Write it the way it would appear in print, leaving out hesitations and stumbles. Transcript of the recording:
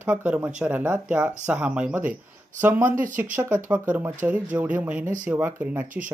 अथवा कर्मचाऱ्याला त्या 6 माहीमध्ये संबंधित शिक्षक अथवा कर्मचारी जेवढे महिने सेवा करण्याची.